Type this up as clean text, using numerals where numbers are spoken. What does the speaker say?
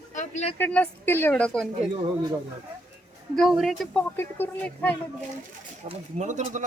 आपल्याकडे नसतील एवढं कोण घेत. गौऱ्याचे पॉकेट करून खायला. म्हणून तर तुला.